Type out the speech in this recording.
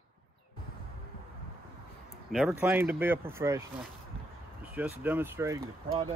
Never claimed to be a professional. It's just demonstrating the product.